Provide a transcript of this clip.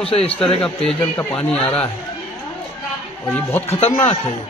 से इस तरह का पेयजल का पानी आ रहा है और ये बहुत खतरनाक है।